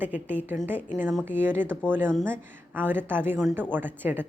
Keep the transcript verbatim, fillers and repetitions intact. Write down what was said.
കിട്ടിയിട്ടുണ്ട്. ഇനി നമുക്ക് ഈ ഒരു ഇതുപോലെ ഒന്ന് ആ ഒരു തവി കൊണ്ട് ഉടച്ചെടുക്കാം.